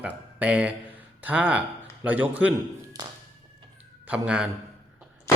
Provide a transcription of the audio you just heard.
แต่ถ้าเรายกขึ้น ทำงาน